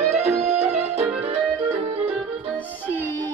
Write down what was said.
Sí.